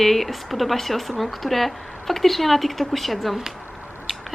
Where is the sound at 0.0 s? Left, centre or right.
Centre.